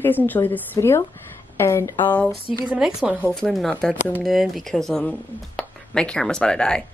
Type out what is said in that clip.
You guys enjoy this video, and I'll see you guys in the next one. Hopefully I'm not that zoomed in because my camera's about to die.